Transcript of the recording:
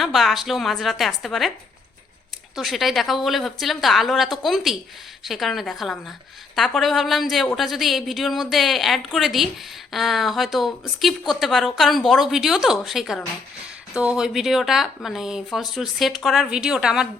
বা আসলেও মাঝরাতে আসতে পারে। তো সেটাই দেখাবো বলে ভাবছিলাম, তো আলোর এত কমতি সে কারণে দেখালাম না। তারপরে ভাবলাম যে ওটা যদি এই ভিডিওর মধ্যে অ্যাড করে দিই, হয়তো স্কিপ করতে পারো, কারণ বড় ভিডিও তো সেই কারণে। তো ওই ভিডিওটা মানে ফলস চুল সেট করার ভিডিওটা আমার।